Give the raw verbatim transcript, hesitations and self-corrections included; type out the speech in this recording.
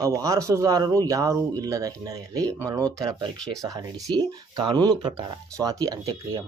ವಾರಸುದಾರರು ಯಾರೂ ಇಲ್ಲದ ಹಿನ್ನೆಲೆಯಲ್ಲಿ ಮರಣೋತ್ತರ ಪರೀಕ್ಷೆ ಸಹ ನಡೆಸಿ ಕಾನೂನು ಪ್ರಕಾರ ಸ್ವಾತಿ ಅಂತ್ಯಕ್ರಿಯೆ.